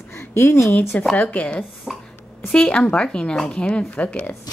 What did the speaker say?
You need to focus. See, I'm barking now. I can't even focus.